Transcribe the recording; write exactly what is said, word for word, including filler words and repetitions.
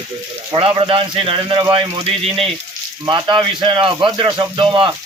વડાપ્રધાન શ્રી નરેન્દ્રભાઈ મોદીજીની માતા વિશેના અભદ્ર શબ્દોમાં.